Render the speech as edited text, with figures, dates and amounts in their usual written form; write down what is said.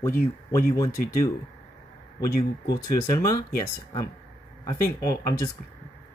What you want to do? Would you go to the cinema? Yes. I think I'm just.